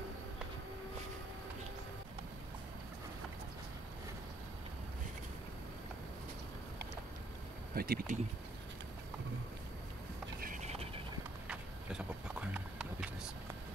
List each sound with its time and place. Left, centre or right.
7.7 s speech: right
10.4 s clip-clop: right
11.4 s clip-clop: centre